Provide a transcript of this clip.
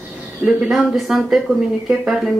Le bilan de santé communiqué par le